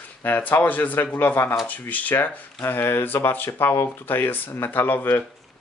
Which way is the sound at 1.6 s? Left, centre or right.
Left.